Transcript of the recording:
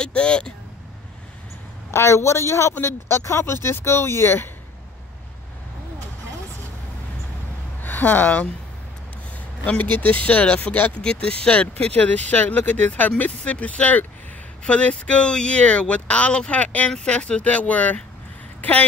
Like that. All right, what are you hoping to accomplish this school year? Let me get this shirt. I forgot to get this shirt. Picture of this shirt. Look at this, her Mississippi shirt for this school year with all of her ancestors that were came.